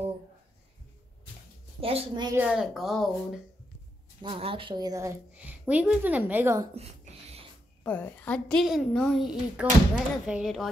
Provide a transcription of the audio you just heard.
That's made out of gold. No, actually though, we live in a mega. Bro, I didn't know it got renovated.